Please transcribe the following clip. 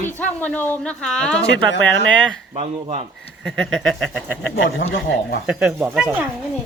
ที่ช่องมโนมนะคะ ชิดปากแปรแล้วแน่ บางงูความ บอกช่องเจ้าของว่ะ บอกก็สอง อย่างนี้นี่